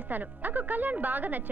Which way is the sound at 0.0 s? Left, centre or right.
Right.